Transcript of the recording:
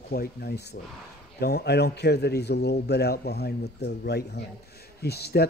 Quite nicely. I don't care that he's a little bit out behind with the right hind. He steps.